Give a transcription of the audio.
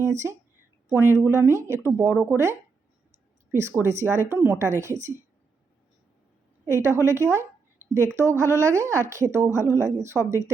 নিয়েছি। পনিরগুলো আমি একটু বড় করে পিস করেছি আর একটু মোটা রেখেছি। এইটা হলে কি হয়, দেখতেও ভালো লাগে আর খেতেও ভালো লাগে, সব দিক।